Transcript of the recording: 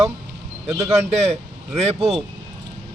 ఎందుకంటే రేపు